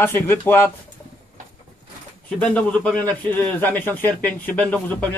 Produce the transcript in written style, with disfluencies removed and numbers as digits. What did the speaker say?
Naszych wypłat, czy będą uzupełnione za miesiąc sierpień, czy będą uzupełnione.